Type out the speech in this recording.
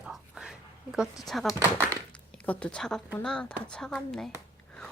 이것도 차갑고 이것도 차갑구나. 다 차갑네.